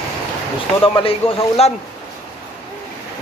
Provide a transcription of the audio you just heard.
Gusto daw maligo sa ulan.